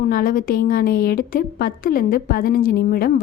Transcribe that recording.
அளவு தேங்காய் எண்ணெயை எடுத்து 10லேருந்து 15 நிமிடம்.